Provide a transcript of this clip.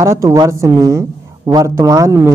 भारतवर्ष में वर्तमान में।